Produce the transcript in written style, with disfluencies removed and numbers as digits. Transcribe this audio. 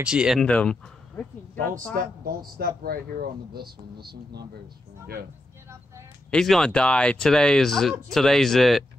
Actually end him. Don't step right here onto this one. This one's not very strong. Yeah. He's gonna die. Today's it.